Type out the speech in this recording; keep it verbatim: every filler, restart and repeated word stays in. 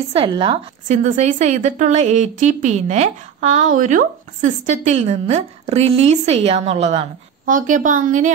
അല്ല, സിന്തസൈസ് ചെയ്തിട്ടുള്ള A T പിനെ ആ ഒരു സിസ്റ്റത്തിൽ നിന്ന് റിലീസ് ചെയ്യാന്നുള്ളതാണ്. ഓക്കെ, അപ്പൊ അങ്ങനെ.